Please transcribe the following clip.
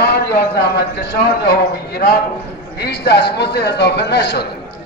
یا زحمتکشان یا حقوقگیران هیچ دستمزد اضافه نشده.